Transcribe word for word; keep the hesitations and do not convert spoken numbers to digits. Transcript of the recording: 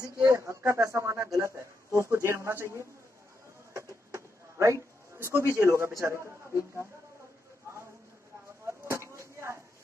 के हक का पैसा मारना गलत है तो उसको जेल होना चाहिए, राइट। इसको भी जेल होगा बेचारे को। का।